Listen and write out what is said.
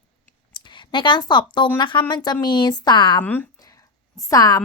ในการสอบตรงนะคะมันจะมี 3